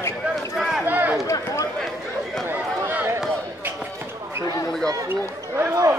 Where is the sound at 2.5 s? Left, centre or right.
Right.